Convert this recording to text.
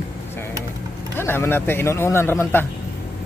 So ana man natin inununan raman ta.